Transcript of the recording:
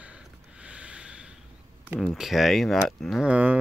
Okay, not...